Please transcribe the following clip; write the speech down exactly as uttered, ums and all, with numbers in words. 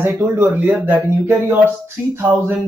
As I told you earlier that in eukaryotes three thousand.